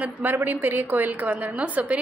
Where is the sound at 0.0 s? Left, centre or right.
Right.